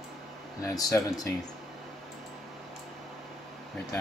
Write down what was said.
And then 17th. Right down.